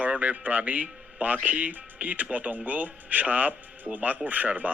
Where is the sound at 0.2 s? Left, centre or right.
Right.